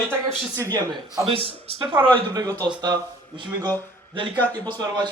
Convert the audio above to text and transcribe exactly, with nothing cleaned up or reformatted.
I tak jak wszyscy wiemy, aby s- spreparować dobrego tosta, musimy go delikatnie posmarować.